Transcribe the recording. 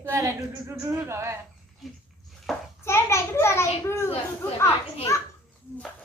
เพื่ออะไรดูดูดูดูดูดอกอะ ใช้อะไรก็เพื่ออะไรดูดูดูออกเนาะ